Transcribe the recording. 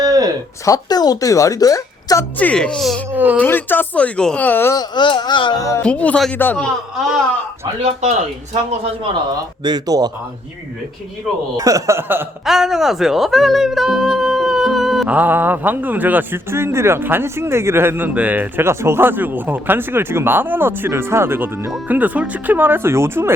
4땡 5땡이 말이 돼? 짰지? 둘이 짰어 이거. 부부 사기단. 빨리 갔다 와라. 이상한 거 사지 마라. 내일 또 와. 아, 입이 왜 이렇게 길어? 안녕하세요, 페밀리입니다. 아, 방금 제가 집주인들이랑 간식 내기를 했는데 제가 져가지고 간식을 지금 10,000원어치를 사야 되거든요. 근데 솔직히 말해서 요즘에